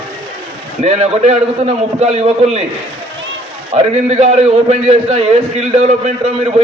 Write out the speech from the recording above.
నేను ఒకటే అడుగుతున్నా ముప్కాల్ యువకుల్ని, అరవింద్ గారు ఓపెన్ చేసిన ఏ స్కిల్ డెవలప్మెంట్ మీరు.